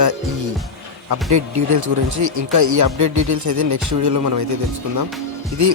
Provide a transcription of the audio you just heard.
ఈ update details గురించి. ఇంకా ఈ అప్డేట్ డీటెయిల్స్ అయితే నెక్స్ట్ వీడియోలో మనం అయితే తెలుసుకుందాం. ఇది.